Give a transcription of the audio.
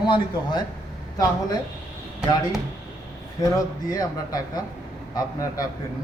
প্রমাণিত হয়, তাহলে গাড়ি ফেরত দিয়ে আমরা টাকা, আপনারা টাকা।